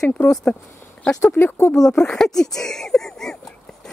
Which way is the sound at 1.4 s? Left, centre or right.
Left.